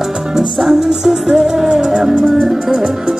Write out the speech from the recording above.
Mis ansias de amarte.